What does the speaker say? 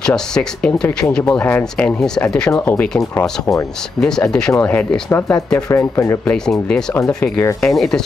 Just 6 interchangeable hands and his additional awakened cross horns. This additional head is not that different when replacing this on the figure, and it is